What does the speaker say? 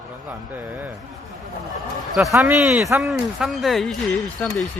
그런 거 안 돼. 자, 3, 2, 3, 3대 20, 23대 20.